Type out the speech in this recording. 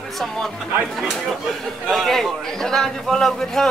With someone. Okay, and now you follow with her.